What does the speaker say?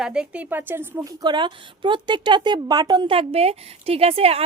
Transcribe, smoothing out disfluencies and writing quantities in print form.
দেখতেই পাচ্ছেন স্মোকি করা, প্রত্যেকটাতে বাটন থাকবে, ঠিক আছে।